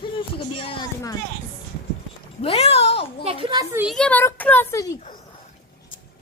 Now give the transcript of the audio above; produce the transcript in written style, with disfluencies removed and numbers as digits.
태준 씨가 미안하지만. 왜요? 야, 클라스, 이게 바로 클라스지.